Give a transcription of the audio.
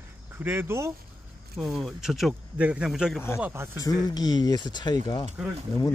그래도 저쪽 내가 그냥 무작위로 뽑아봤을 때 줄기에서 차이가 그러니까. 너무.